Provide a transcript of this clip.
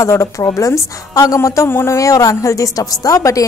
அதோட ப்ராப்ளம்ஸ். ஆக மொத்தம் மூணுமே ஒரு அன்ஹெல்தி ஸ்டப்ஸ் தான். பட்.